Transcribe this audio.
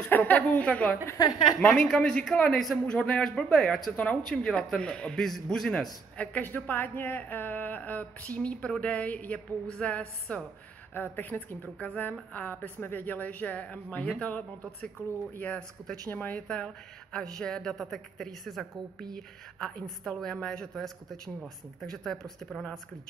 Propaguju takhle. Maminka mi říkala, nejsem už hodnej až blbej, ať se to naučím dělat, ten business. Každopádně přímý prodej je pouze s technickým průkazem, aby jsme věděli, že majitel motocyklu je skutečně majitel a že datatek, který si zakoupí a instalujeme, že to je skutečný vlastník. Takže to je prostě pro nás klíč.